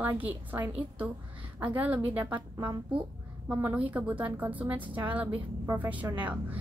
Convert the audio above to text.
Lagi, selain itu, agar lebih dapat mampu memenuhi kebutuhan konsumen secara lebih profesional.